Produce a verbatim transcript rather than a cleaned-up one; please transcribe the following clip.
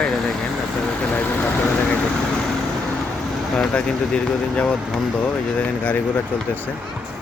এটা দেখেন, আপনাদেরকে লাইভের মাধ্যমে দেখাইতেছি। রাস্তাটা কিন্তু দীর্ঘদিন যাবৎ বন্ধ। এই যে দেখেন গাড়ি ঘোড়া চলতেছে।